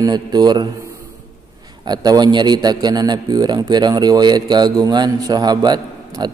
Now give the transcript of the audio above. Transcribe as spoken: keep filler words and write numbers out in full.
Nutur atawa nyaritakeunana pirang-pirang riwayat keagungan sahabat.